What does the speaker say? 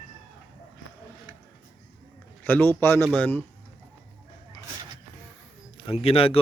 Sa lupa naman, ang ginagawa